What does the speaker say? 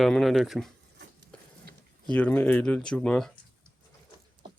Selamun Aleyküm. 20 Eylül Cuma.